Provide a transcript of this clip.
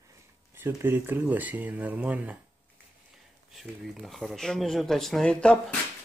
Все перекрылось и нормально. Все видно хорошо. Промежуточный этап.